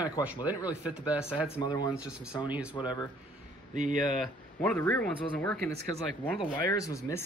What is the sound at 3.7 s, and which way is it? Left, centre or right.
Speech, right.